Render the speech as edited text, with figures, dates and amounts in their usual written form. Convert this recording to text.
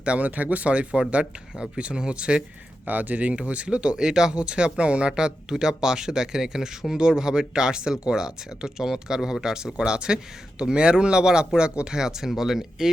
তেমনই থাকবে। Sorry for that, পিছনে হচ্ছে যে রিংটা হয়েছিল। তো এটা হচ্ছে আপনার ওনাটা দুইটা পাশে দেখেন এখানে সুন্দরভাবে টার্সেল করা আছে, এত চমৎকারভাবে টার্সেল করা আছে। তো মেরুন লাভার আপুরা কোথায় আছেন বলেন? এই